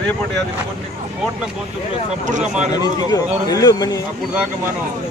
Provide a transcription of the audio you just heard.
రేపటి అది కొన్ని కోట్ల గొంతుకులో సప్పుడుగా మారే రోజు అప్పుడు దాకా మనం.